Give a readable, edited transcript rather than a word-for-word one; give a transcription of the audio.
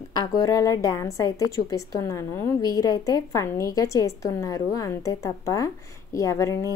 అఘోరాల dance అయితే చూపిస్తున్నాను. వీరైతే ఫన్నీగా చేస్తున్నారు అంతే తప్ప ఎవరిని.